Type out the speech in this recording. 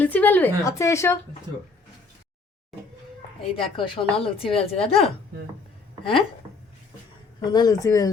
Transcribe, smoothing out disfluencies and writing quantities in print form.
লুচি বেলবে? আচ্ছা এসো। এই দেখো সোনা লুচি বেলছে, দাদা। হ্যাঁ, সোনা লুচি।